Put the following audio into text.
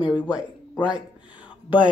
Merry way, right? But